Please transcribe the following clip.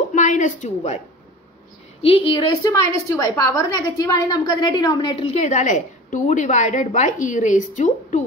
Minus 2y. ഈ e raise to minus 2y power negative ആണെങ്കിൽ നമുക്ക് അതിനെ ഡിനോമിനേറ്ററിലേക്ക് എഴുതാം, അല്ലേ? 2 divided by e raise to 2.